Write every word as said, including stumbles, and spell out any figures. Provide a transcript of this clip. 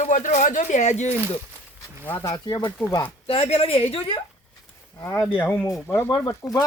બોતરો હો જો બે જેવું એમ તો. વાત સાચી છે બટકુભા. તમે પેલા બેહી જોજો. હા, બેહું હું બરોબર બટકુભા.